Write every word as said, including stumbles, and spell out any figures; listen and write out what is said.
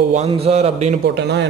One sir அப்படின்னு போட்டேன்னா.